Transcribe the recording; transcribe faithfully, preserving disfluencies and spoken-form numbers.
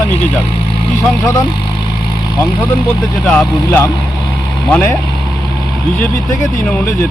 মিটে যাবে। কি সংশোধন? সংশোধন বলতে যেটা বুঝলাম, মানে বিজেপি থেকে তৃণমূলে যেতে।